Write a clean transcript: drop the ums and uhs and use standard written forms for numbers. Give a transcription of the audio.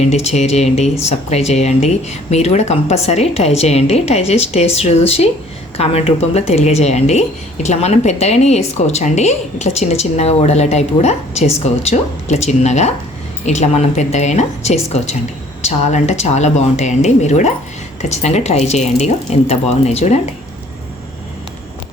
Share చేయండి, subscribe చేయండి. మీరు కూడా కంపల్సరీ ట్రై చేయండి. ట్రై చేసి టేస్ట్ చూసి కామెంట్ రూపంలో తెలియజేయండి. ఇట్లా మనం పెద్దగానే చేసుకోవచ్చు అండి. ఇట్లా చిన్న చిన్నగా ఓడల టైప్ కూడా చేసుకోవచ్చు. ఇట్లా చిన్నగా ఇట్లా మనం పెద్దగా అయినా చేసుకోవచ్చు అండి. చాలా అంటే చాలా బాగుంటాయండి. మీరు కూడా ఖచ్చితంగా ట్రై చేయండి. ఎంత బాగున్నాయి చూడండి.